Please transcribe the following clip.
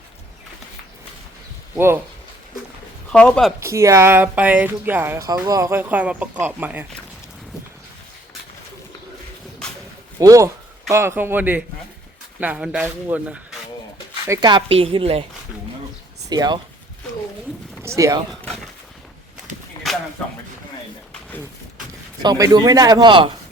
ว้าวเขาแบบเคลียร์ไปทุกอย่างแล้วเขาก็ค่อยๆมาประกอบใหม่อะโอ้พ่อข้างบนดิหนาบันไดข้างบนนะ โอ้ ไม่กล้าปีนขึ้นเลย สูงนะลูก เสียว สูง เสียว นี่ตั้งส่องไปดูข้างในเนี่ย ส่องไปดูไม่ได้พ่อ